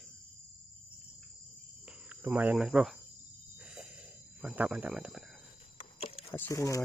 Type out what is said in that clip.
Lumayan Mas Bro. Mantap, mantap, mantap, mantap. Hasilnya.